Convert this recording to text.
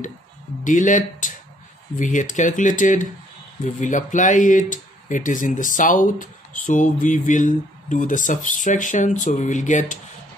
Dlet we had calculated, we will apply it. It is in the south, so we will do the subtraction, so we will get